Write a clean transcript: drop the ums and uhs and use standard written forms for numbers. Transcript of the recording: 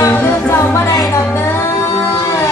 ลืมเจ้าบ่ได้ดอกเด้อ